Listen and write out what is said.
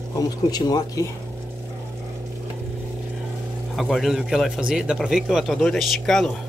Vamos continuar aqui, aguardando o que ela vai fazer. Dá pra ver que o atuador tá esticado.